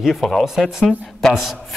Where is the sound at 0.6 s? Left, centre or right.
Centre.